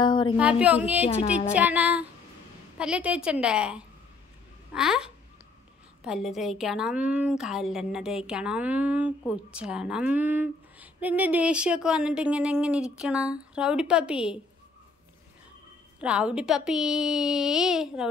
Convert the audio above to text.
പാപ്പി ഉറങ്ങി വെച്ചിട്ട് ഇച്ചാണ്. പല്ല് തേച്ചണ്ടേ? ആ പല്ല് തേക്കണം, കാലിലെണ്ണ തേക്കണം, കുച്ചണം. ഇതിന്റെ ദേഷ്യമൊക്കെ വന്നിട്ട് ഇങ്ങനെ ഇങ്ങനെ ഇരിക്കണ. Rowdy puppy, rowdy puppy.